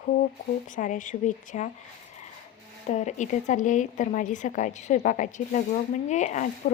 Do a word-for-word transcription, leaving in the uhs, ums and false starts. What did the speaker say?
खूप खूप साऱ्या शुभेच्छा. तर इथे चालली आहे तर माझी सकाळची स्वयंपाकाची लगबग, म्हणजे आज.